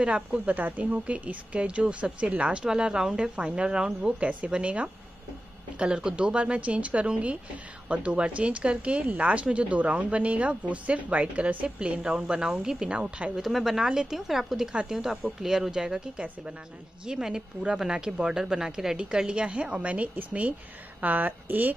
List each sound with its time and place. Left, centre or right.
0.0 s speech: right
0.6 s speech: right
2.6 s a woman's voice: centre
13.4 s speech: centre
17.0 s a woman's voice: centre; by 20.5 s right
21.0 s a woman's voice: right